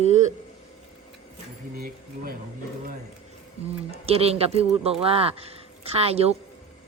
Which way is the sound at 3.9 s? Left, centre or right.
Centre.